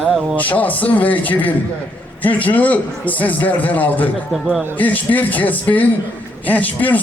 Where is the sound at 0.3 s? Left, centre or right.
Left.